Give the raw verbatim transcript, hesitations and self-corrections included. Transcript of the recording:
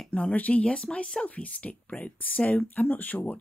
Technology, yes, my selfie stick broke, so I'm not sure what